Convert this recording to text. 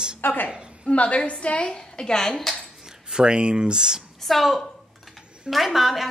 Okay, Mother's Day, again. Frames. So my mom